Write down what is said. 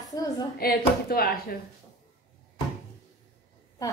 Susan? É, o que que tu acha? Tá.